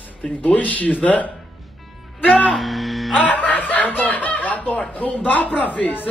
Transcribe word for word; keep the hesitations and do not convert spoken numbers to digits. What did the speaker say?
Tem dois X, né? Ah! Ah! É a torta, é a torta. Não dá pra ver.